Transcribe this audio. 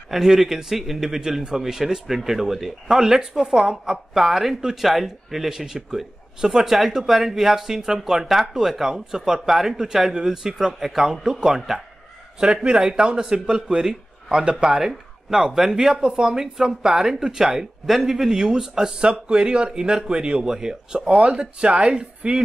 And here you can see individual information is printed over there. Now let's perform a parent to child relationship query. So for child to parent, we have seen from contact to account. So for parent to child, we will see from account to contact. So let me write down a simple query on the parent. Now, when we are performing from parent to child, then we will use a subquery or inner query over here. So all the child fields